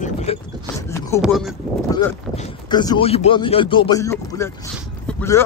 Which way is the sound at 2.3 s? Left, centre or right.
Centre.